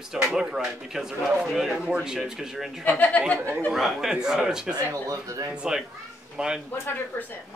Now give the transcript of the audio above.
Don't look right because they're not familiar chord shapes because you're in drum One angle Right. So it's just, Angle of the dangle. It's like mine. 100%.